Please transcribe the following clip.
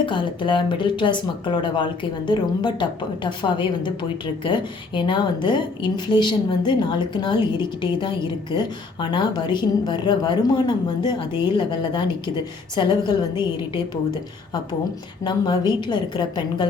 காலத்தில் middle class மக்களோட வாழ்க்கை வந்து ரொம்ப டஃப்பாகவே வந்து போயிட்டுருக்கு. ஏன்னா வந்து இன்ஃப்ளேஷன் வந்து நாளுக்கு நாள் ஏறிக்கிட்டே தான் இருக்குது. ஆனால் வர்ற வருமானம் வந்து அதே லெவலில் தான் நிற்கிது. செலவுகள் வந்து ஏறிட்டே போகுது. அப்போது நம்ம வீட்டில் இருக்கிற பெண்கள்.